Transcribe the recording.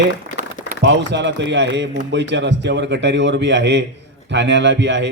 पाऊस आला तरी आहे, मुंबईच्या रस्त्यावर गटारीवर बी आहे, ठाण्याला बी आहे.